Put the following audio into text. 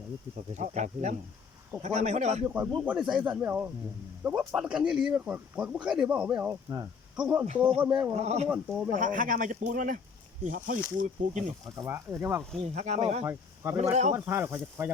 ข้อยก็สิกลับคือกัน ก็ข่อยบ่ตัดอยู่ ข่อยบ่ได้ใส่สั่นไม่เอา แต่ว่าปันกันอีหลีแม่ ข่อยบ่เคยได้เว้าไม่เอา เขาฮ้อนโตก่อนแม่ ว่าเขาฮ้อนโตไม่เอา หักงาไม้จะปูมันนะ นี่ครับ เขาสิปูกินนี่ ข่อยก็ว่า เออ แต่ว่า นี่หักงาไม้มา ข่อยไปวัดวันพระแล้วข่อย